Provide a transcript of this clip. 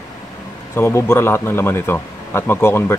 So mabubura lahat ng laman nito at magko-convert.